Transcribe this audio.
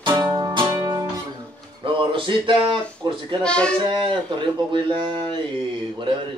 Nueva Rosita, Corsicana, Texas, Torreón, Coahuila y wherever.